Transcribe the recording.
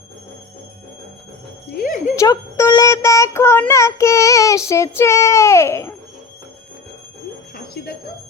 চোখ তুলে দেখো না কে এসেছে। হাসি দেখো।